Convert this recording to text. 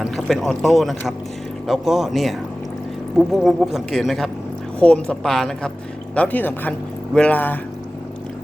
นะครับเป็น auto นะครับ แล้วก็เนี่ย บุ๊บบุ๊บบุ๊บบุ๊บสังเกตไหมครับ home spa นะครับ แล้วที่สำคัญเวลา